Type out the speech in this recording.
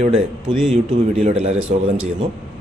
പുതിയ യൂട്യൂബ് വീഡിയോയിലോട്ട് എല്ലാവരെയും സ്വാഗതം ചെയ്യുന്നു.